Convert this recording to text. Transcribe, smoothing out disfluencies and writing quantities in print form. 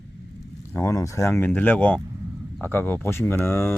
요거는 서양 민들레고, 아까 그 보신 거는.